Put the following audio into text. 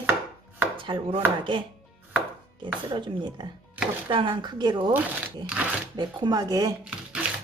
잘 우러나게 이렇게 쓸어줍니다. 적당한 크기로 이렇게 매콤하게.